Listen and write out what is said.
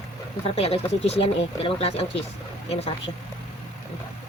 Masarap kaya guys kasi cheese yan eh. Dalawang klase ang cheese. Kaya masarap siya.